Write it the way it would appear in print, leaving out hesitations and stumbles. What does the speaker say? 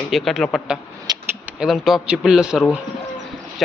एकातला पट्टा एकदम टॉपचे पिल्लं सर्व.